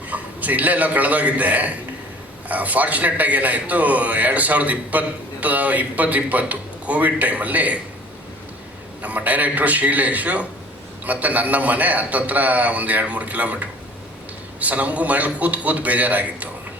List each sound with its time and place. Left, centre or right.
0.1 s a man's voice: right
9.0 s a man's voice: right